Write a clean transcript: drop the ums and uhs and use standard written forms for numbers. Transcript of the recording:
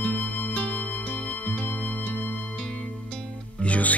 Ellos.